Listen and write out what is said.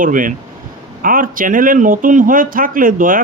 করবেন। আর চ্যানেলে নতুন হয়ে থাকলে দয়া